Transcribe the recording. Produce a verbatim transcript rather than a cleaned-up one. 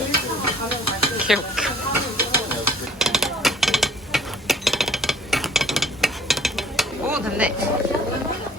개웃겨. 오, 됐네.